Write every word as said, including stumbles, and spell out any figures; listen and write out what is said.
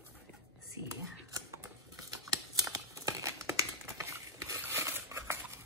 Let's see.